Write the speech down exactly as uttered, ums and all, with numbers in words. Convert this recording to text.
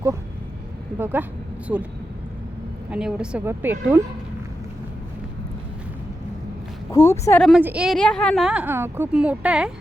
को बघा चूल आणि एवढं सगळं पेटून खूप सारं, म्हणजे एरिया हा ना अं, खूप मोठा आहे.